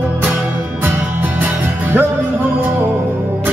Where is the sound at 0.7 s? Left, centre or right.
Right.